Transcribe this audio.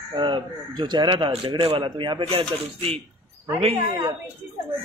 जो चेहरा था झगड़े वाला, तो यहाँ पे क्या लगता है दोस्ती हो गई है या?